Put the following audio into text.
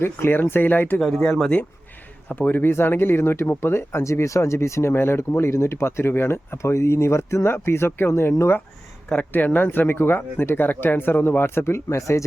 Clearance സെയിലായിട്ട് കരുതിയാൽ മതി. അപ്പോൾ ഒരു പീസാണെങ്കിൽ 230, 5 പീസോ 5 പീസിന്റെ മേലെ എടുക്കുമ്പോൾ 210 രൂപയാണ്. അപ്പോൾ ഈ നിവർത്തുന്ന പീസൊക്കെ ഒന്ന് എണ്ണുക, കറക്റ്റ് എണ്ണാൻ ശ്രമിക്കുക. എന്നിട്ട് കറക്റ്റ് ആൻസർ ഒന്ന് വാട്സപ്പിൽ മെസ്സേജ്.